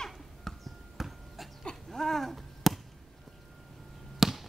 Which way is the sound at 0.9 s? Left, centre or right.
Centre.